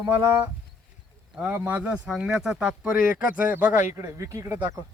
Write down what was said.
तुम्हाला माझं सांगण्याचं तात्पर्य एकच आहे. बघा इकडे विकीकडे दाखव.